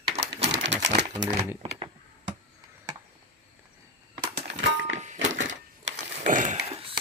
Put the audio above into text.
Pasar ini.